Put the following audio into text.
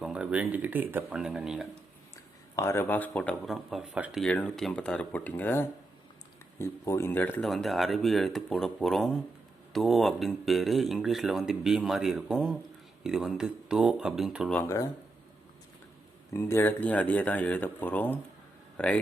வேண்டிக்கிட்டு இதை பண்ணுங்கள். நீங்கள் 6 பாக்ஸ் போட்ட அப்புறம் ஃபஸ்ட்டு 786 போட்டிங்க. இப்போது இந்த இடத்துல வந்து அரபி எழுத்து போட போகிறோம். தோ அப்படின்னு பேர். இங்கிலீஷில் வந்து பி மாதிரி இருக்கும். இது வந்து தோ அப்படின்னு சொல்லுவாங்க. இந்த இடத்துலையும் அதே தான் எழுத போகிறோம். ரைட்.